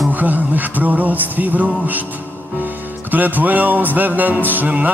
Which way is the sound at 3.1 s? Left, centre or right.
Right.